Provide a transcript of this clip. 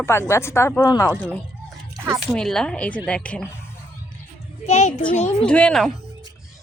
পাকবে। আচ্ছা, তারপরও নাও তুমি। বিসমিল্লাহ। এই যে দেখেন, ধুয়ে নাও।